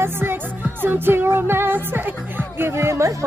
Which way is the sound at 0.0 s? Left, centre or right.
Right.